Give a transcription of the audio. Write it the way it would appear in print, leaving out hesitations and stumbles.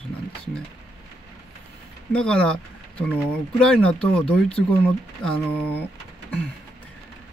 なんですね。だから、そのウクライナとドイツ語の